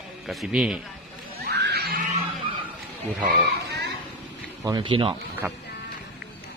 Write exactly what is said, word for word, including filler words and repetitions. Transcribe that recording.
กสิมี ผู้เฒ่า พ่อแม่พี่น้องนะครับ